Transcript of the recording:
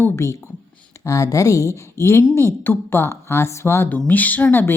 ಬೇಕು. ಆದರೆ ಎಣ್ಣೆ ತುಪ್ಪ ಆಸ್ವಾದು ಮಿಶ್ರಣ.